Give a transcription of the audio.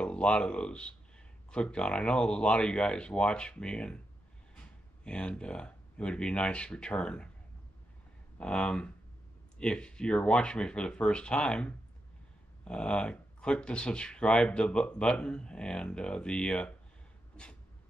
A lot of those clicked on. I know a lot of you guys watch me, and it would be a nice return. If you're watching me for the first time, click the subscribe button and the